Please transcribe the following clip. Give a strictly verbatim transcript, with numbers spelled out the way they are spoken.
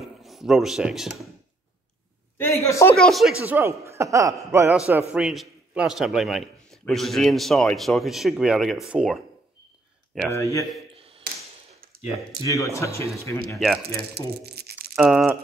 Roll a six. There you go. Oh, I got six as well. Right, that's a three inch blast template, mate, which is the inside, so I could should be able to get four. Yeah. Uh, yeah. Yeah, because you got to touch it in this game, haven't you? Yeah. Yeah, four. Uh,